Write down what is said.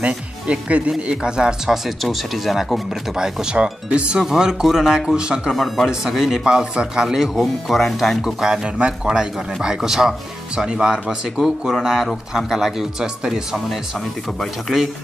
एकै दिन 1664 जनाको मृत्यु भएको छ। विश्वभर कोरोनाको संक्रमण बढेसँगै नेपाल सरकारले होम क्वारेन्टाइनको कार्यान्वयनमा कडाई गर्ने भएको छ। शनिबार बसेको कोरोना रोकथामका लागि उच्चस्तरीय समन्वय समितिको बैठकले।